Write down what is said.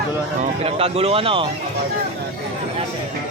Oh, pinagkaguluhan na oh.